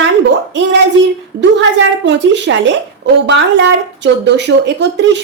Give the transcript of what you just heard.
জানবো ইংরাজির 2025 সালে ও বাংলার 1431।